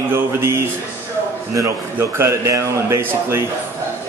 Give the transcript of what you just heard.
Go over these, and then they'll cut it down and basically.